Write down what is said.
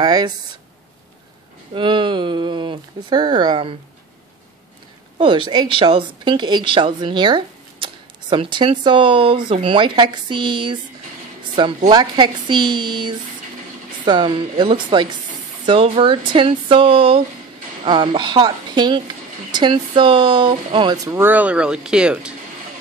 Guys. Ooh, is there, oh, there's eggshells, pink eggshells in here. Some tinsels, some white hexies, some black hexies, some, it looks like silver tinsel, hot pink tinsel. Oh, it's really, really cute.